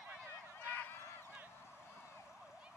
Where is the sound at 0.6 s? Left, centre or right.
Left.